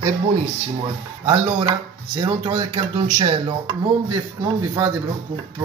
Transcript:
È buonissimo. Allora, se non trovate il cardoncello, non vi fate